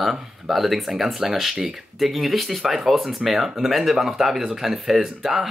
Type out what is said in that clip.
War allerdings ein ganz langer Steg. Der ging richtig weit raus ins Meer und am Ende waren noch da wieder so kleine Felsen. Da